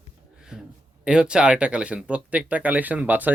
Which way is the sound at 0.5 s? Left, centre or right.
Centre.